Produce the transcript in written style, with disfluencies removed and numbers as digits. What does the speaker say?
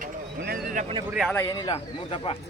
ಒಂದೊಂದು ದಪ್ಪನೇ ಬಿಡ್ರಿ, ಅಲ್ಲ ಏನಿಲ್ಲ, ಮೂರು ದಪ್ಪ.